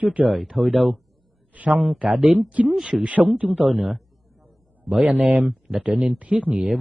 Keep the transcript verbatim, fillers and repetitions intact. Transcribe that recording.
Chúa Trời thôi đâu, song cả đến chính sự sống chúng tôi nữa. Bởi anh em đã trở nên thiết nghĩa.